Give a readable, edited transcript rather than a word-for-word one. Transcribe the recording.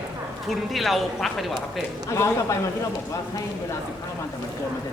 ทุนที่เราควักไปดีกว่าครับเป้ อ่ะย้อนกลับไปมาที่เราบอกว่าให้เวลา 15 วันแต่มันเกินมันจะ